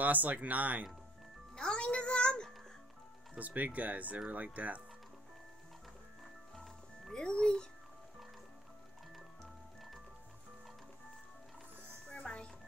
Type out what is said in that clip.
Lost like 9. 9 of them? Those big guys, they were like death. Really? Where am I?